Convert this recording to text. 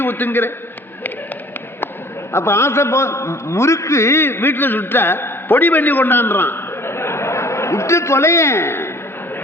ஊத்துங்கிற. அப்ப ஆசை முறுக்கு வீட்டுல சுட்டா பொடி பண்ணி கொண்டான்றான். விட்டு தொலையேன்.